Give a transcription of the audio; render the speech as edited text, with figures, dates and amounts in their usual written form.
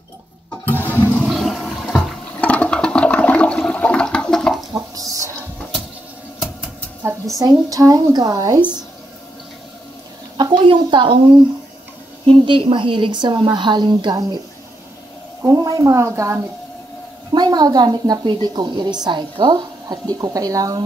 Oops. At the same time, guys, ako yung taong hindi mahilig sa mamahaling gamit. Kung may mga gamit na pwede kong i-recycle at di ko kailangang